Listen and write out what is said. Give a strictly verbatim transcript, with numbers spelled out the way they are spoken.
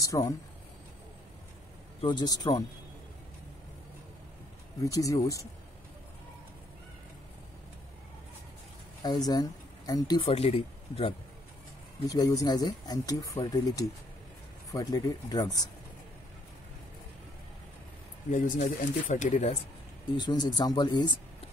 Progesterone, which is used as an anti-fertility drug, which we are using as a anti-fertility fertility drugs. We are using as an anti-fertility drugs. This example is.